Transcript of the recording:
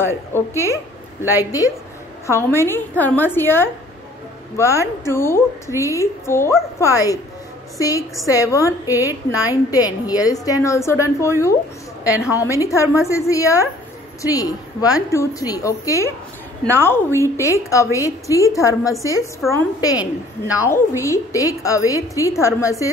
Okay, like this. How many thermos here? 1, 2, 3, 4, 5, 6, 7, 8, 9, 10. Here is 10 also done for you. And how many thermoses here? 3. 1, 2, 3. Okay. Now we take away 3 thermoses from 10. Now we take away 3 thermoses.